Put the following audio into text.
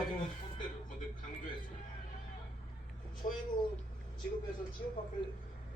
확대를 거듭 강조했습니다. 소액으로 지급해서 지역화폐.